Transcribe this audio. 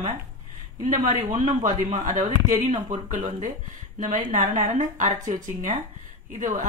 இந்த மாதிரி ஒன்றும் பாதியமாக, அதாவது தெரியணும் பொருட்கள் வந்து இந்த மாதிரி நர நரன்னு அரைச்சி வச்சிங்க. இது.